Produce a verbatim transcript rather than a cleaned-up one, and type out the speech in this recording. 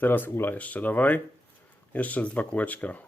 Teraz Ula jeszcze, dawaj. Jeszcze z dwa kółeczka.